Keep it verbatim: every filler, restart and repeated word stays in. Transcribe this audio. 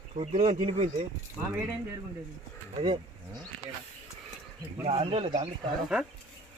పొద్దున కానీ తినిపోయింది. అదే. దాని.